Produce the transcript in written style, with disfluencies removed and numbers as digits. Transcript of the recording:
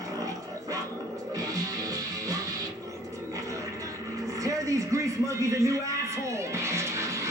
Tear these grease monkeys a new asshole!